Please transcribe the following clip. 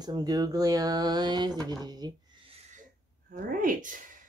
Some googly eyes. All right.